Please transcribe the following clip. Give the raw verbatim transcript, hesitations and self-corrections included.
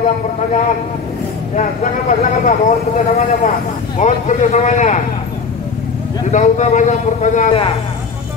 Pertanyaan. Ya, silakan Pak, silakan Pak. Mohon kerjasamanya Pak. Mohon kerjasamanya. Tidak usah banyak pertanyaan.